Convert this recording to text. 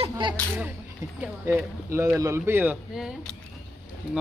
Lo del olvido. Sí.